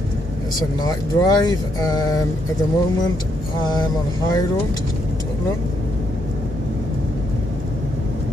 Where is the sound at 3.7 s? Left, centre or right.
Centre.